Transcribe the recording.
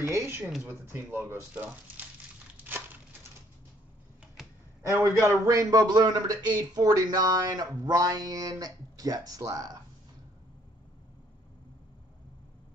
Variations with the team logo stuff. And we've got a rainbow blue number to 849, Ryan Getzlaf.